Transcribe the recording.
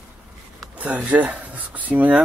Takže zkusíme nějak.